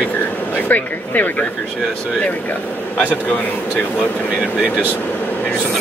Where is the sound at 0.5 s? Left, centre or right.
Left.